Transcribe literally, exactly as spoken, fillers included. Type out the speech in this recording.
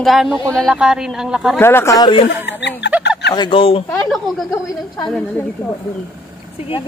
Gaano ko lalakarin ang lakarin? Lalakarin. Okay, go. Paano ko gagawin ang challenge na ito? Sige.